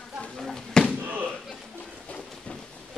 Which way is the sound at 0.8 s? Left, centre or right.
Centre.